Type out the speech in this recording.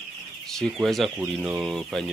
Sikuweza kurinofanya.